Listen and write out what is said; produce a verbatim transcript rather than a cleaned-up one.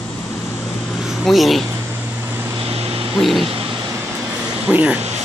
Weenie. Weenie. Wiener.